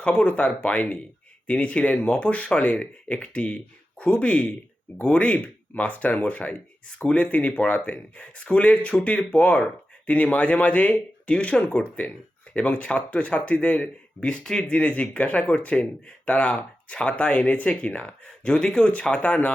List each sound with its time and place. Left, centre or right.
0.0 s speech: left
18.4 s speech: centre